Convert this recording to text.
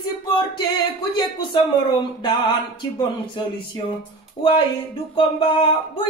Supporter ku jekku sa morom daan ci bonne solution, waaye du combat bu.